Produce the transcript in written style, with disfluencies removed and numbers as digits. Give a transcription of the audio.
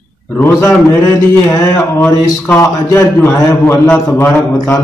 रोज़ा मेरे लिए है और इसका अजर जो है वो अल्लाह तबारक व तआला।